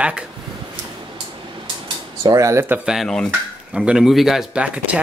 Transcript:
Back. Sorry, I left the fan on. I'm gonna move you guys back a tad.